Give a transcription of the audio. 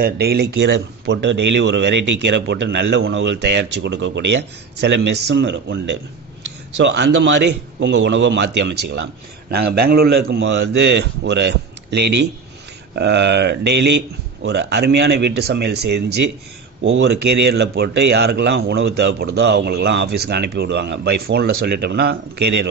Daily கீரை போட்டு, daily ஒரு வெரைட்டி கீரை போட்டு நல்ல உணவுகள் தயாரித்து கொடுக்கக்கூடிய சில மெஸ்ஸும் உண்டு. ஸோ அந்த மாதிரி உங்கள் உணவை மாற்றி அமைச்சிக்கலாம். நாங்கள் பெங்களூரில் இருக்கும்போது ஒரு லேடி டெய்லி ஒரு அருமையான வீட்டு சமையல் செஞ்சு ஒவ்வொரு கேரியரில் போட்டு யாருக்கெல்லாம் உணவு தேவைப்படுதோ அவங்களுக்கெல்லாம் ஆஃபீஸுக்கு அனுப்பி விடுவாங்க. பை ஃபோனில் சொல்லிட்டோம்னா கேரியர்.